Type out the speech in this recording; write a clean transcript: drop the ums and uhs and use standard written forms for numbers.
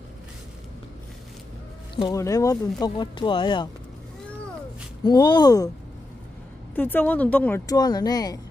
Ồ, đấy mất tụi tông có chùa à? Ồ, tụi trong mất tụi tông là chùa rồi nè.